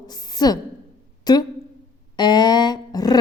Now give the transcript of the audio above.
С, Т, Е, Р.